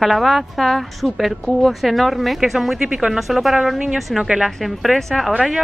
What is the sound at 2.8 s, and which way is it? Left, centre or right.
Speech, right.